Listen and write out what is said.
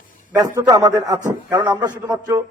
ব্যস্ততা আমাদের আছে, কারণ আমরা শুধুমাত্র